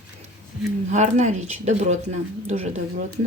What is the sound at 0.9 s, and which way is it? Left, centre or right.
Speech, right.